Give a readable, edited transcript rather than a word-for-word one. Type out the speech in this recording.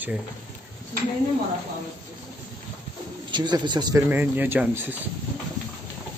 Şey. Siz nəyinə maraqlanırsınız? İkinci dəfə səs verməyə niyə gəlmisiniz?